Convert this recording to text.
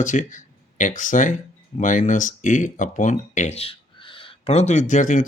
છે XI minus A upon H. પરંતુ વિદ્યાર્થી.